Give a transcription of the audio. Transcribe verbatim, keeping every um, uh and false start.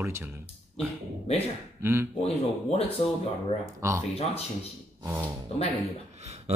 虑清楚。你没事。嗯，我跟你说，我的择偶标准啊，非常清晰。哦，都卖给你吧。